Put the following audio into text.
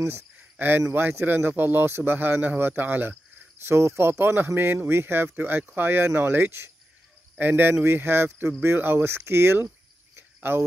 And vicegerent of Allah subhanahu wa ta'ala. So for Tanah mean we have to acquire knowledge, and then we have to build our skill, our